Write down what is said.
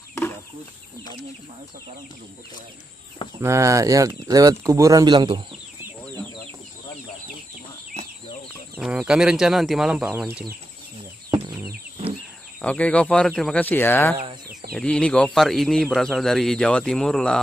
Bagus tempatnya, cuma sekarang berumput kayaknya. Nah, ya lewat kuburan bilang tuh. Oh, yang lewat kuburan bagus, cuma jauh kan. Kami rencana nanti malam Pak mancing. Iya. Oke Gofar, terima kasih ya. Jadi ini Gofar ini berasal dari Jawa Timur.